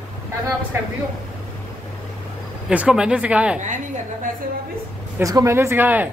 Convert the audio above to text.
पैसा वापस कर दियो। इसको मैंने सिखाया है। मैं नहीं कर रहा पैसे वापस। इसको मैंने सिखाया है।